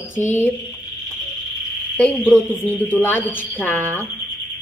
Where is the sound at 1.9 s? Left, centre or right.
Centre.